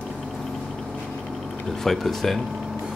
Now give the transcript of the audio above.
5%.